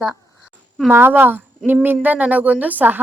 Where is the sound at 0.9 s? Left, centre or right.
Right.